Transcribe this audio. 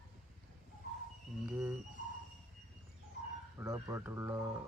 இங்கே இடப்பட்டுள்ள.